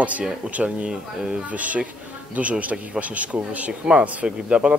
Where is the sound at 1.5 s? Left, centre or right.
Right.